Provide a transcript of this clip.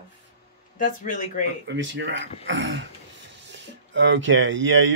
That's really great. Let me see your map. Okay, yeah,